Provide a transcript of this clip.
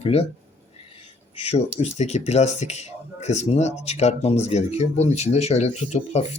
Şu üstteki plastik kısmını çıkartmamız gerekiyor. Bunun için de şöyle tutup hafif.